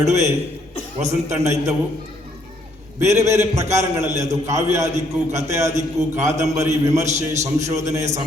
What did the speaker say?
ನಡುವೆ ವಸಂತಣ್ಣ ಇದ್ದವು. ಬೇರೆ ಬೇರೆ ಪ್ರಕಾರಗಳಲ್ಲಿ, ಅದು ಕಾವ್ಯ ಆದಿಕ್ಕು, ಕಥೆ ಆದಿಕ್ಕು, ಕಾದಂಬರಿ, ವಿಮರ್ಶೆ, ಸಂಶೋಧನೆ.